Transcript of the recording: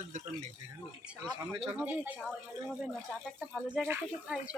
দোকান নেই সেখানে। সামনে চলো। হবে চা ভালো হবে না, চাটা একটা ভালো জায়গা থেকে খাই।